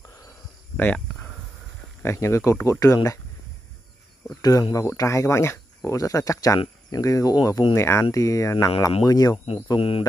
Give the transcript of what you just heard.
Đây ạ. Đây, những cái cột gỗ trường đây. Gỗ trường và gỗ trai các bác nhé. Gỗ rất là chắc chắn. Những cái gỗ ở vùng Nghệ An thì nắng lắm mưa nhiều, một vùng.